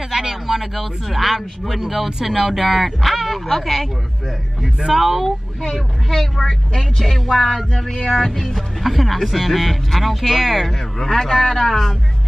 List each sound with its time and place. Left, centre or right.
0.1 s speech: centre
4.8 s speech: centre
6.0 s speech: centre
8.2 s speech: centre
11.0 s speech: centre